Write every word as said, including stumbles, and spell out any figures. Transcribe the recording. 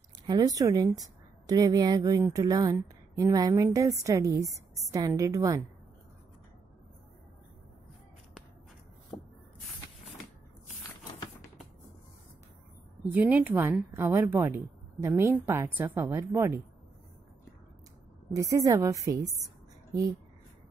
Hello students, today we are going to learn Environmental Studies Standard one. Unit one, Our Body, the main parts of our body. This is our face.